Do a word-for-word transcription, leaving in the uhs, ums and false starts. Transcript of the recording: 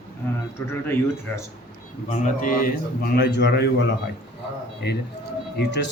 টোটালটা ইউটেরাস, বাংলাতে বাংলায় জরায়ু বলা হয়। এর ইউটেরাস।